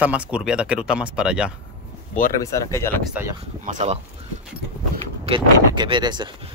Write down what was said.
Está más curviada, creo que está más para allá. Voy a revisar aquella, la que está allá, más abajo. ¿Qué tiene que ver ese?